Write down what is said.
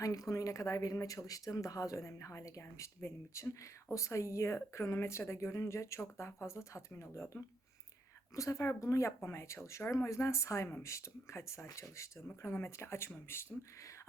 Hangi konuyu ne kadar verimli çalıştığım daha az önemli hale gelmişti benim için. O sayıyı kronometrede görünce çok daha fazla tatmin oluyordum. Bu sefer bunu yapmamaya çalışıyorum. O yüzden saymamıştım kaç saat çalıştığımı, kronometre açmamıştım.